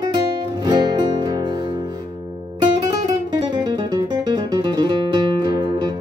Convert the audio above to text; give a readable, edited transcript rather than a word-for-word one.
(no speech)